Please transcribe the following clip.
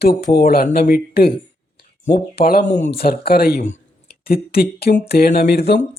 போல் அன்னமிட்டு முப்பழமும் சர்க்கரையும் தித்திக்கும் தேனமிர்தம்.